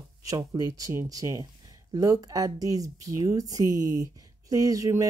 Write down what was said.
Chocolate chinchin. Look at this beauty. Please remember.